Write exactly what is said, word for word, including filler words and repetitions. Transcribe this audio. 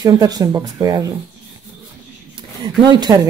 Świąteczny box kojarzy. No i czerwień.